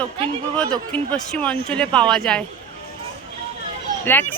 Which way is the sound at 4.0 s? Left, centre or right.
Centre.